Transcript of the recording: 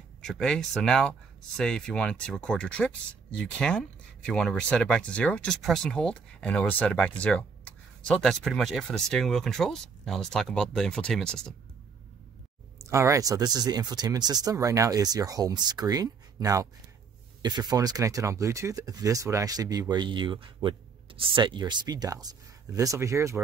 Trip A. So now, say if you wanted to record your trips, you can. If you want to reset it back to zero, just press and hold and it'll reset it back to zero. So that's pretty much it for the steering wheel controls. Now let's talk about the infotainment system. All right, so this is the infotainment system. Right now is your home screen. Now, if your phone is connected on Bluetooth, this would actually be where you would set your speed dials. This over here is where